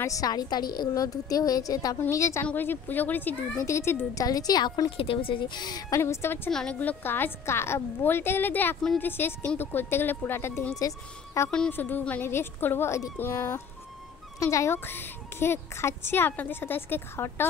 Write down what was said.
শাড়ি তাড়ি এগুলো ধুতে হয়েছে। তারপর নিজে চান করেছি, পুজো করেছি, দুধ নিতে গেছি, দুধ জাল দিয়েছি, এখন খেতে বসেছি। মানে বুঝতে পারছেন অনেকগুলো কাজ, বলতে গেলে তো 1 মিনিটে শেষ, কিন্তু করতে গেলে পুরাটা দিন শেষ। এখন শুধু মানে রেস্ট করবো। যাই হোক, খেয়ে খাচ্ছি আপনাদের সাথে আজকে খাবারটাও।